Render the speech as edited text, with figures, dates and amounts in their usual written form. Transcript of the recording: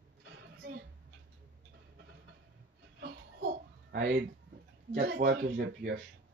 Tire. Oh. Allez, 4 fois que je pioche.